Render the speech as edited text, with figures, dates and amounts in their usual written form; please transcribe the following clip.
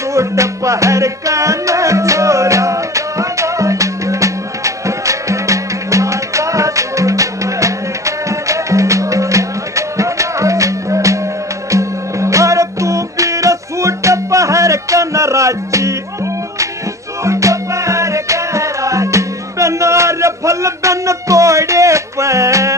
Suit पहर का न छोरा। अरे तू बीर सूट पहर का न राजी, बिना फल बिन तोड़े पे।